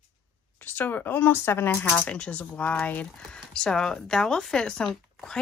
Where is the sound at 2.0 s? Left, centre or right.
Left.